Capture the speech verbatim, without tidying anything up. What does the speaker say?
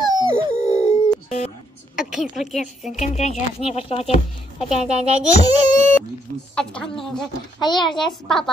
Bridge was still under construction.